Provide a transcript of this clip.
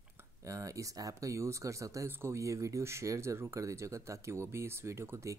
इस ऐप का यूज़ कर सकता है, उसको ये वीडियो शेयर ज़रूर कर दीजिएगा ताकि वो भी इस वीडियो को देख।